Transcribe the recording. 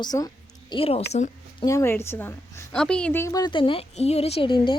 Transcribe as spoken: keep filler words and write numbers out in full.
റോസും ഈ റോസും ഞാൻ മേടിച്ചതാണ്. അപ്പോൾ ഇതേപോലെ തന്നെ ഈ ഒരു ചെടീന്റെ.